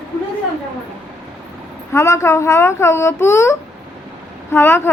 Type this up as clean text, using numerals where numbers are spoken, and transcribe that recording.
হাওয়া খাও, হাওয়া খাও গপু, হাওয়া খাও।